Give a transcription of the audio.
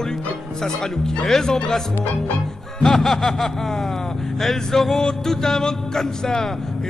Luc, ça sera nous qui les embrasserons. Elles auront tout un monde comme ça.